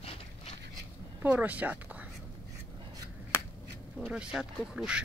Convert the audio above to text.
Поросятко. Поросятко Хрушик.